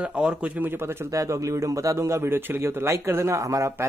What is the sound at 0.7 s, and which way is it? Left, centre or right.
Speech, right.